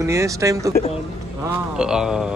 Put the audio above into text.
नहीं है इस टाइम तो। हाँ।